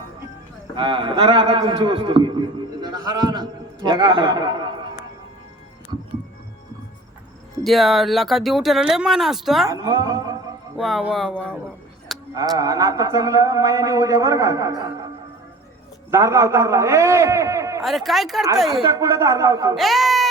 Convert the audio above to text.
हा, जरा आता तुमची वस्तू. लका देवट्याला लय मान असतो हा. आणि मग? वा वा वा वा. हा, आणि आता चांगलं मायाने उद्या बरं का. धार लाव, धार लाव ए. अरे काय करताय? अरे कुठं कुठं धार लावतो? ए.